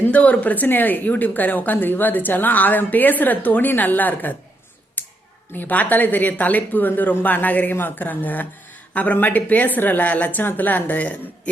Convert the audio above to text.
எந்த ஒரு பிரச்சனையை யூடியூப்காரன் உட்காந்து விவாதிச்சாலும் அவன் பேசுகிற தோணி நல்லா இருக்காது. நீங்கள் பார்த்தாலே தெரியும், தலைப்பு வந்து ரொம்ப அநாகரிகமாக வைக்கிறாங்க. அப்புறமாட்டி பேசுகிற லட்சணத்தில் அந்த.